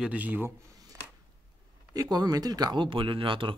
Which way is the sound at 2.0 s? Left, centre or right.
Right.